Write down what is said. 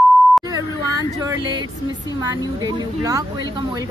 Hello everyone, Jorle, it's Missima, new day, new vlog. Welcome, welcome.